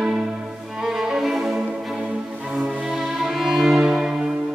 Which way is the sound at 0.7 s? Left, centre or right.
Centre.